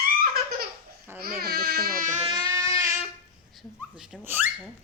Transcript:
আর মেয়ে এখন দুষ্টামি করতেছে, দুষ্টামি করতেছে।